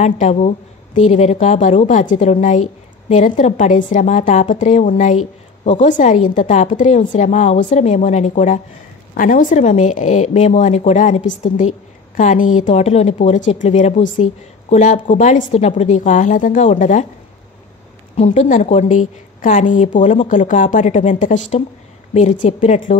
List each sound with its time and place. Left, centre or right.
0.0 s a woman's voice: left
18.1 s a woman's voice: left